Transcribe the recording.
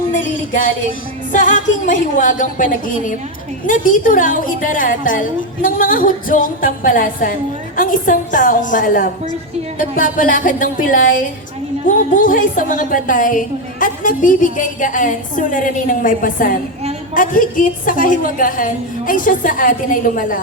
Naliligalig sa aking mahiwagang panaginip na dito raw idaratal ng mga Hudyong tampalasan ang isang taong maalam. Nagpapalakad ng pilay, bumubuhay sa mga patay, at nagbibigay gaan suliranin ng may pasan. At higit sa kahiwagahan ay siya sa atin ay lumala.